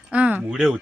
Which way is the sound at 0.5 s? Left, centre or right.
Centre.